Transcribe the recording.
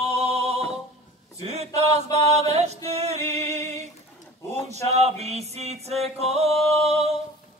Zutaz babesturik, untsa bizitzeko.